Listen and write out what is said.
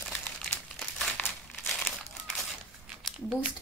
Boost.